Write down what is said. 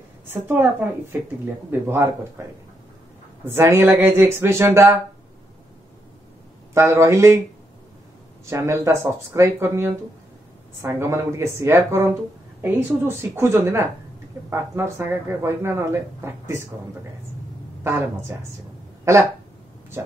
ସେତେବେଳେ ଆପଣ ଇଫେକ୍ଟିଭଲି ୟାକୁ ବ୍ୟବହାର କରିପାରିବେ। ଜାଣିହେଲା ଗାଇଜ ଏକ୍ସପ୍ରେସନଟା? ତାହେଲେ ରହିଲି। ଚ୍ୟାନେଲଟା ସବସ୍କ୍ରାଇବ କରିନିଅନ୍ତୁ, ସାଙ୍ଗମାନଙ୍କୁ ଟିକେ ସେୟାର କରନ୍ତୁ। ଏଇସବୁ ଯୋଉ ଶିଖୁଛନ୍ତି ନା, ଟିକେ ପାର୍ଟନର ସାଙ୍ଗେ କହିକିନା ନହେଲେ ପ୍ରାକ୍ଟିସ କରନ୍ତୁ ଗାଇଜ, ତାହେଲେ ମଜା ଆସିବ। ହେଲା।